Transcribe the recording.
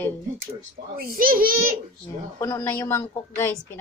Sihi! Yan. Puno na yung mangkok, guys.